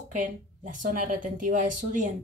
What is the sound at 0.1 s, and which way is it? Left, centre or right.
Speech, right.